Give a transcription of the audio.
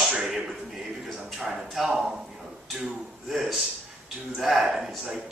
Frustrated with me because I'm trying to tell him, you know, do this, do that, and he's like,